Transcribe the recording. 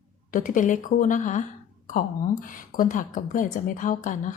ตัวที่เป็นเลขคู่นะคะ ของคนถักกับเพื่อนจะไม่เท่ากันนะคะ